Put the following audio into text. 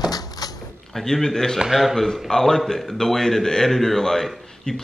I give it the extra half because I like the way that the editor, like, he